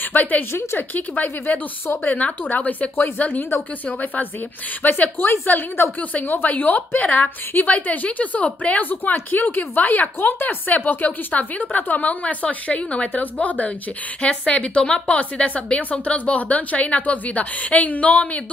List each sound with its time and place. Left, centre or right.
0.0 s a woman's voice: left
0.5 s a woman's voice: left
0.7 s a woman's voice: left
5.1 s a woman's voice: left
6.2 s a woman's voice: left